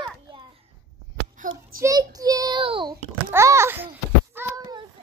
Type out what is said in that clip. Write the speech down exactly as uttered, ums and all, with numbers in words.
Yeah. Helped you. Thank you. Ah.